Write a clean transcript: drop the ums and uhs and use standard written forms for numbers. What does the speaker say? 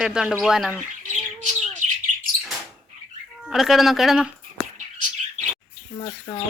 എടുത്തോണ്ട് പോവാനാന്ന്. അവിടെ കിടന്നോ കിടന്നോ. സ്നോ.